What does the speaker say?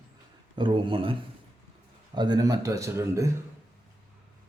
റൂമാണ്, അതിനും അറ്റാച്ച്ഡ് ഉണ്ട്.